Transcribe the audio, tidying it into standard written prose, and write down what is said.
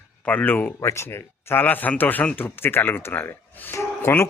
పళ్ళు వచ్చినాయి. చాలా సంతోషం, తృప్తి కలుగుతున్నది.